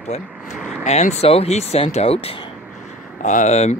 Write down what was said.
And so he sent out